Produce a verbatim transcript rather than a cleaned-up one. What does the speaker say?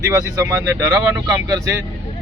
આદિવાસી સમાજને ડરાવવાનું કામ કરશે.